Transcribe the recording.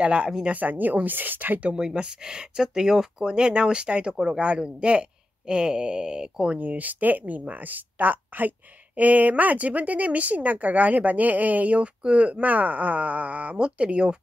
たら皆さんにお見せしたいと思います。ちょっと洋服をね、直したいところがあるんで、購入してみました。はい。まあ自分でね、ミシンなんかがあればね、洋服、まあ、持ってる洋服